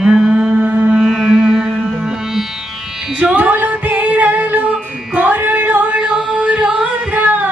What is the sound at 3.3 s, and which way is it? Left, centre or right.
Music, right.